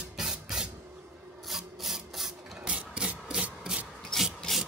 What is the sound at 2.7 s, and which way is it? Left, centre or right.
Wood, centre.